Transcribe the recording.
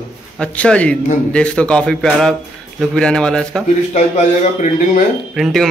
अच्छा जी, देख तो काफ़ी प्यारा लुक भी रहने वाला है इसका। फिर इस टाइप का आ जाएगा प्रिंटिंग में। प्रिंटिंग।